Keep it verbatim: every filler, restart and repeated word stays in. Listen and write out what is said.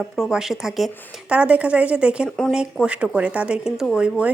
প্রবাসে থাকে, তারা দেখা যায় যে দেখেন অনেক কষ্ট করে, তাদের কিন্তু ওই বয়স।